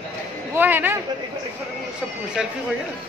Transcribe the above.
वो है ना, सब सेल्फी हो जाए।